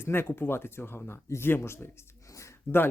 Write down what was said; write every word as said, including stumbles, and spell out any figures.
Не купувати цього говна. Є можливість. Далі.